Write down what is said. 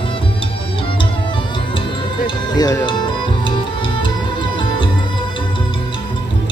Iya, iya.